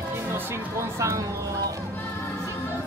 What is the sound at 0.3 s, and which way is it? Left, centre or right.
Music, right.